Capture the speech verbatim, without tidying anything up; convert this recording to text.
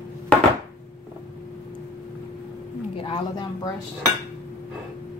Get all of them brushed.